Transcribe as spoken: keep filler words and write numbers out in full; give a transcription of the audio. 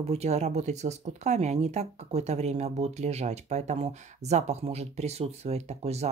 Будете работать с лоскутками, они и так какое-то время будут лежать, поэтому запах может присутствовать такой.